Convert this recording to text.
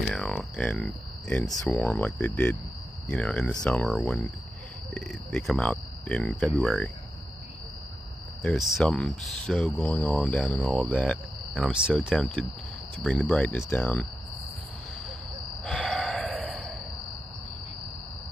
You know, and in swarm like they did, you know, in the summer when they come out in February. There is something so going on down in all of that, and I'm so tempted to bring the brightness down.